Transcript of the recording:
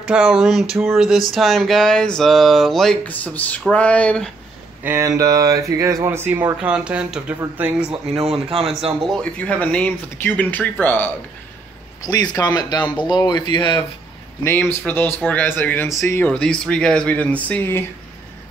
Reptile room tour this time, guys. Like, subscribe, and if you guys want to see more content of different things, let me know in the comments down below. If you have a name for the Cuban tree frog, please comment down below. If you have names for those four guys that we didn't see, or these three guys we didn't see.